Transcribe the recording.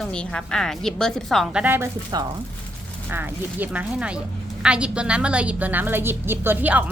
ตรงนี้ครับ หยิบเบอร์12ก็ได้เบอร์12หยิบมาให้หน่อย หยิบตัวนั้นมาเลยหยิบตัวนั้นมาเลยหยิบตัวที่ออก